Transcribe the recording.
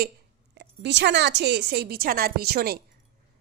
বিছানা আছে সেই বিছানার পিছনে।